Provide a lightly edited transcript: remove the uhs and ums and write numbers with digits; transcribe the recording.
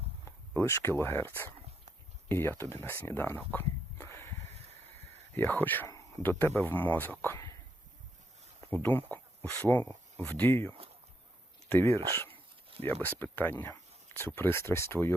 Лиш кілогерц, і я тобі на сніданок. Я хочу до тебе в мозок, у думку, у слово, в дію. Ти віриш, я без питання цю пристрасть твою.